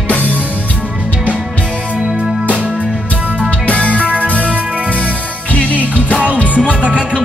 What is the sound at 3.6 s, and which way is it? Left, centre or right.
Music, left.